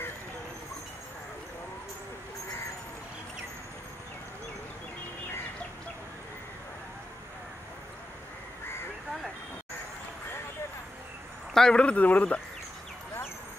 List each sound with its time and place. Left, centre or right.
11.5 s speech: centre